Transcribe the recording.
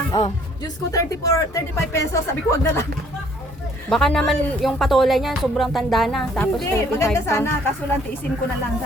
Oh. Diyos ko, 34, 35 pesos. Sabi ko, wag na lang. Baka naman yung patola niya sobrang tanda na. Tapos 35 Hindi, maganda pa. sana. Kaso lang, tiisin ko na lang.